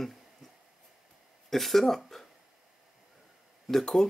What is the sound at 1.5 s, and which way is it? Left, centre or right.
Speech, centre.